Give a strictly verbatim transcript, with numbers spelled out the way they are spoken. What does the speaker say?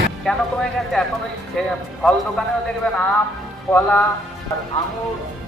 কেন কমে গেছে? এখন ওই ফল দোকানেও দেখবেন আম, কলা, আঙুর।